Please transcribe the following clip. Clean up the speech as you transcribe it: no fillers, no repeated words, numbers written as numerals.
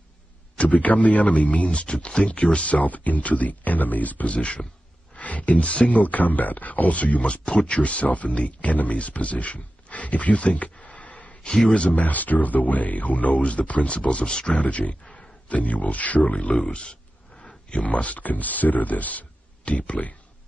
To become the enemy means to think yourself into the enemy's position. In single combat, also you must put yourself in the enemy's position. If you think, here is a master of the way who knows the principles of strategy, then you will surely lose. You must consider this deeply.